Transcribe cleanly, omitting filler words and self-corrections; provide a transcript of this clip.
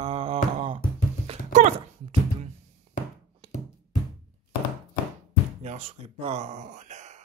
Kòman sa? Nhos foi bona.